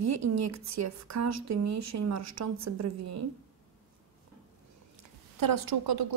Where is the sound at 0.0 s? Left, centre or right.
Right.